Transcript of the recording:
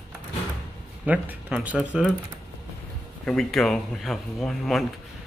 Look, time sensitive. Here we go. We have 1 month.